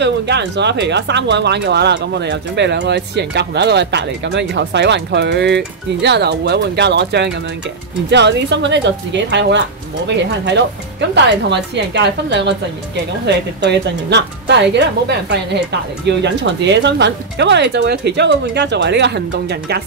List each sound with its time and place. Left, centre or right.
0.0 s speech: right